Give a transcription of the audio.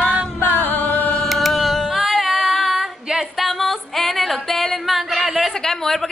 Hola, ya estamos en el hotel en Máncora. Lore se acaba de mover porque